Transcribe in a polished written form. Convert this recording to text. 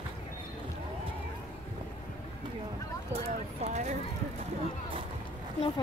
You gonna put out a fire? No.